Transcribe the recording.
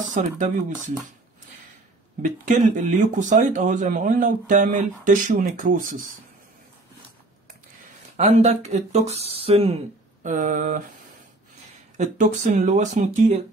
ال WBC، بت kill ال leukocyte اهو زي ما قلنا، وبتعمل tissue necrosis. عندك ال toxin اللي هو اسمه.